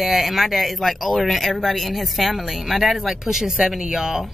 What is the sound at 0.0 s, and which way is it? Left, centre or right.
Speech, centre.